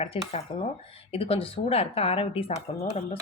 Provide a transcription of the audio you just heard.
கடிச்சிட்டு சாப்பிட்ணும். இது கொஞ்சம் சூடாக இருக்குது, ஆற விட்டி சாப்பிட்ணும். ரொம்ப.